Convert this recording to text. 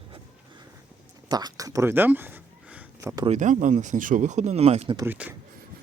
Так, пройдемо. Та пройдемо, у нас іншого виходу немає, як не пройти.